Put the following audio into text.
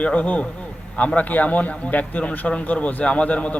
আমরা কি এমন ব্যক্তির অনুসরণ করব যে আমাদের মতো?